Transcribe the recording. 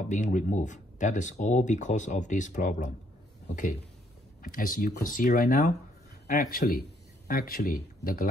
Being removed. That is all because of this problem. Okay, as you could see right now, actually the